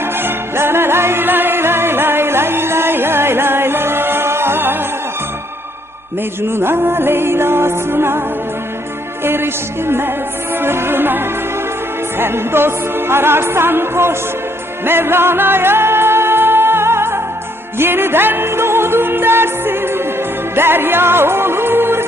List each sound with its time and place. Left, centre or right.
0.0 s music: right
6.5 s music: right
9.2 s music: right